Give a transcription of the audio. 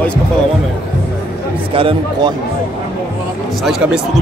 Só isso pra falar, uma merda. Os caras não correm, mano. Sai de cabeça tudo.